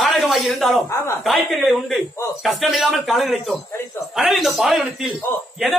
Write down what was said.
நாடகமாகி இருந்தாலும் காய்கறிகளை உண்டு கஷ்டம் இல்லாமல் காலம் கழித்தோம். ஆனால் இந்த பாலைவனத்தில் எதை